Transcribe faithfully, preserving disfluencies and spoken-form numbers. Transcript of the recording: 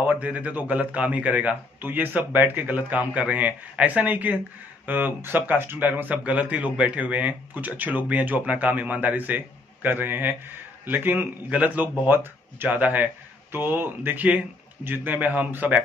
Power दे देते तो गलत काम ही करेगा। तो ये सब बैठ के गलत काम कर रहे हैं। ऐसा नहीं कि सब कास्टिंग डायरेक्टर में सब गलत ही लोग बैठे हुए हैं, कुछ अच्छे लोग भी हैं जो अपना काम ईमानदारी से कर रहे हैं, लेकिन गलत लोग बहुत ज़्यादा है। तो देखिए, जितने में हम सब।